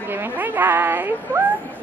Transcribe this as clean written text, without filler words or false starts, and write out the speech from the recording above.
Hey guys.